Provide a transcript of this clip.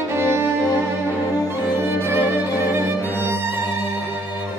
(no speech)